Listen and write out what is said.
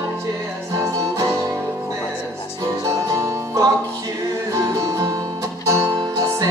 Yes, I still wish you the best. Fuck you.